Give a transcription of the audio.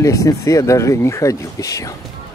Лестнице я даже не ходил еще.